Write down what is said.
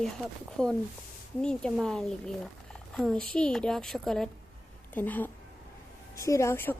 ครับทุกคนนี่จะมารีวิว Hershey Dark Chocolate กันฮะ ชื่อ Dark Chocolate.